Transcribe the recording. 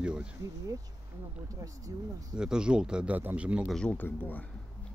Делать? Беречь, она будет расти у нас. Это желтая, да, там же много желтых было.